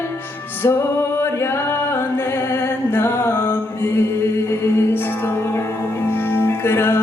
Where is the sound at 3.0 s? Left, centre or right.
Left.